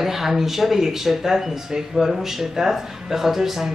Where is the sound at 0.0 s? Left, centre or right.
Centre.